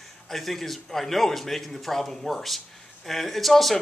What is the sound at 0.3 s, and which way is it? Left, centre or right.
Speech, centre.